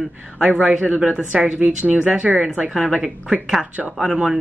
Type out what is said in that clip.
I write a little bit at the start of each newsletter, and it's like kind of like a quick catch up on a Monday.